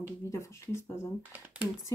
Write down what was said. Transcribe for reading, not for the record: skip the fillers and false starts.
Die wieder verschließbar sind. Die